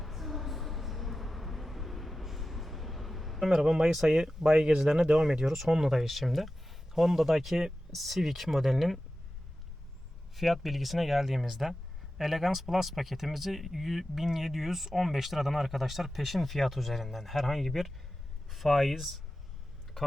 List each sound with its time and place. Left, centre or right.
0.0 s vehicle: centre
4.4 s speech: centre
10.3 s speech: centre